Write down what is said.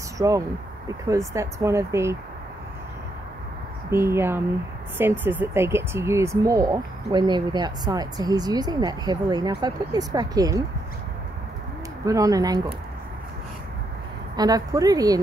Strong, because that's one of the senses that they get to use more when they're without sight. So he's using that heavily. Now if I put this back in, but on an angle, and I've put it in.